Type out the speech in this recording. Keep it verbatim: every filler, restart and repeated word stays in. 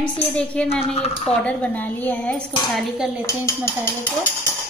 Friends ये देखिए मैंने एक पाउडर बना लिया है, इसको खाली कर लेते हैं इस मसाले को।